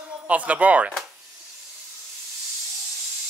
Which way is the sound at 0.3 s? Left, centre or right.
Centre.